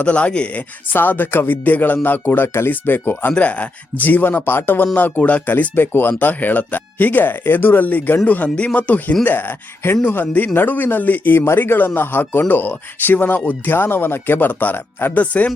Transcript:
ಬದಲಾಗಿ ಸಾಧಕ ವಿದ್ಯೆಗಳನ್ನ ಕೂಡ ಕಲಿಸ್ಬೇಕು, ಅಂದ್ರೆ ಜೀವನ ಪಾಠವನ್ನ ಕೂಡ ಕಲಿಸ್ಬೇಕು ಅಂತ ಹೇಳುತ್ತೆ. ಹೀಗೆ ಎದುರಲ್ಲಿ ಗಂಡು ಹಂದಿ ಮತ್ತು ಹಿಂದೆ ಹೆಣ್ಣು ಹಂದಿ, ನಡುವಿನಲ್ಲಿ ಈ ಮರಿಗಳನ್ನ ಹಾಕೊಂಡು ಶಿವನ ಉದ್ಯಾನವನಕ್ಕೆ ಬರ್ತಾರೆ. At the same